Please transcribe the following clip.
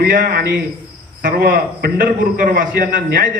आणि सर्व पंढरपूरकर वासियांना न्याय.